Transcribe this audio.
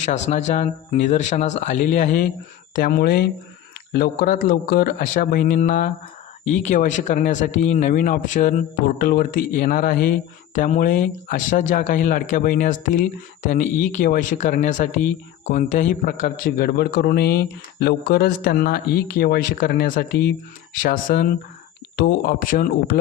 शासनाच्या निदर्शनास आलेली आहे. त्यामुळे लवकरात लवकर अशा बहिणींना ई-केवायसी करण्यासाठी नवीन ऑप्शन पोर्टलवरती येणार आहे. त्यामुळे अशा ज्या काही लाडक्या बहिणी असतील, त्यांनी ई-केवायसी करण्यासाठी कोणत्याही प्रकारची गडबड करू नये. लवकरच त्यांना ई-केवायसी करण्यासाठी शासन तो ऑप्शन उपलब्ध.